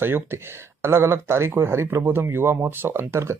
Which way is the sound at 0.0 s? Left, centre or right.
Right.